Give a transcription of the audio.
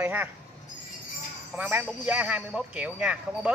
Ha. Hồng An bán đúng giá 21 triệu nha, không có bớt.